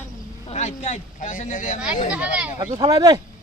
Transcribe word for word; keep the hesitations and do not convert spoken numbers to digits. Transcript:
Kite kite কাছে নে দে। হাতে থালাই দে।